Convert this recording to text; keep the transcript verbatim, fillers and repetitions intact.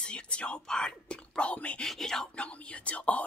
It's your part. Blow me. You don't know me. You're too old.